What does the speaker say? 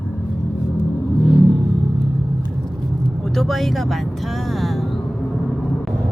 오토바이가 많다.